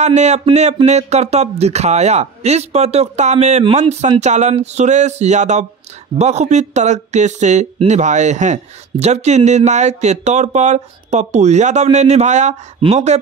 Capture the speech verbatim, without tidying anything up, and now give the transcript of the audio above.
ने अपने अपने करतब दिखाया। इस प्रतियोगिता में मंच संचालन सुरेश यादव बखूबी तरीके से निभाए हैं, जबकि निर्णायक के तौर पर पप्पू यादव ने निभाया। मौके।